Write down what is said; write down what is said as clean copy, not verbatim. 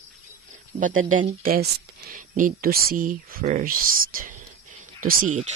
But the dentist need to see first. To see it.